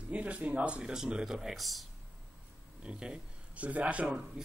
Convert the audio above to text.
Interesting also depends on the vector x. Okay, so if the action, if